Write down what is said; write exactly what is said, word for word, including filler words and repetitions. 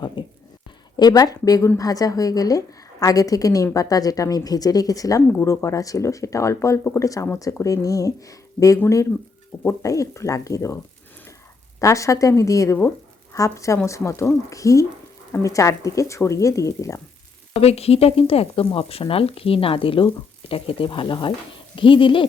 হবে। এবার বেগুন ভাজা হয়ে গেলে আগে থেকে নিম পাতা যেটা আমি ভেজে রেখেছিলাম, গুঁড়ো করা ছিল, সেটা অল্প অল্প করে চামচে করে নিয়ে বেগুনের উপরটাই একটু লাগিয়ে দেবো। তার সাথে আমি দিয়ে দেবো হাফ চামচ মতো ঘি, আমি চারদিকে ছড়িয়ে দিয়ে দিলাম। তবে ঘিটা কিন্তু একদম অপশনাল, ঘি না দিলেও এটা খেতে ভালো হয়। ঘি দিলে।